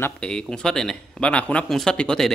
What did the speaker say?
Lắp cái công suất này này, bác nào không lắp công suất thì có thể để.